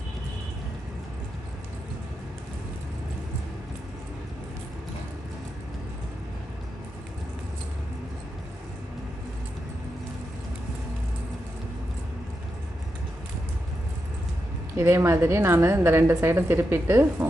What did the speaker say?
இதே மாதிரி நான் இந்த ரெண்டு சைடும் திருப்பிட்டு.